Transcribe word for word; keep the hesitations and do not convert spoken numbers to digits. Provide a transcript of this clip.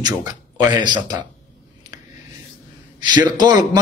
Jooga oo haysata shirqool.